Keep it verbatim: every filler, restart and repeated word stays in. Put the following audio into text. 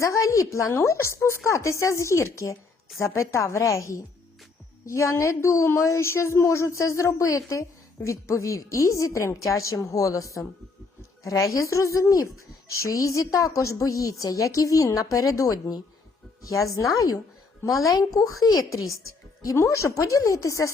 Взагалі плануєш спускатися з гірки? Запитав Регі. Я не думаю, що зможу це зробити, відповів Ізі тремтячим голосом. Регі зрозумів, що Ізі також боїться, як і він напередодні. Я знаю маленьку хитрість і можу поділитися.